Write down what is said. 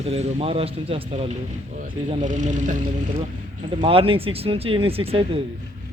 లేరు, మహారాష్ట్ర నుంచి వస్తారు వాళ్ళు. సీజన్లో 2 నెలలు 3 నెలలు ఉంటారు. అంటే మార్నింగ్ 6 నుంచి ఈవినింగ్ 6 అవుతుంది.